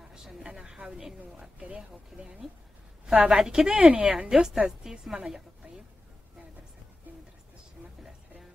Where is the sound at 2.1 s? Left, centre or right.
Centre.